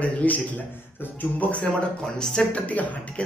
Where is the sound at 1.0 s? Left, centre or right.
Left.